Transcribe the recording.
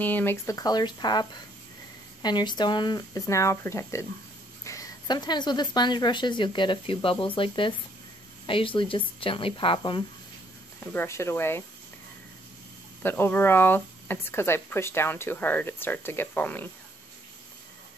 It makes the colors pop, and your stone is now protected. Sometimes with the sponge brushes you'll get a few bubbles like this. I usually just gently pop them and brush it away. But overall, it's because I push down too hard, it starts to get foamy.